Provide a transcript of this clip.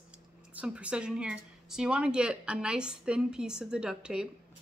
Some precision here. So you want to get a nice thin piece of the duct tape.